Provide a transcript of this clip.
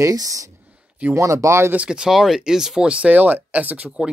Case. If you want to buy this guitar, it is for sale at Essex Recording.